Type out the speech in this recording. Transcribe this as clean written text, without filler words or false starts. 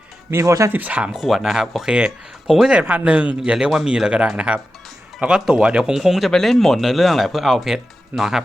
มี potion 13 ขวดนะครับ โอเค ผมวิเศษ1,000อย่าเรียกว่ามีเลยก็ได้นะครับ แล้วก็ตั๋วเดี๋ยวผมคงจะไปเล่นหมดในเรื่องแหละเพื่อเอาเพชรเนาะครับ